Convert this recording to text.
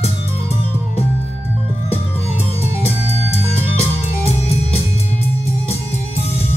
(no speech)